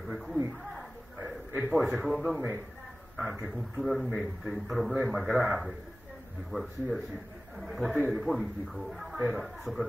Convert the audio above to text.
Per cui, e poi secondo me anche culturalmente il problema grave di qualsiasi potere politico era soprattutto